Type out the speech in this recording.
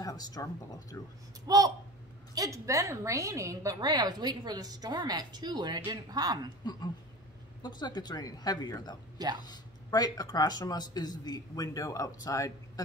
Have a storm blow through. Well, it's been raining, but right, I was waiting for the storm at 2 and it didn't come. Mm-mm. Looks like it's raining heavier though. Yeah. Right across from us is the window outside.